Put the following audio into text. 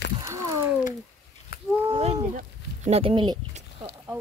Wow. Wow. Ano, timili?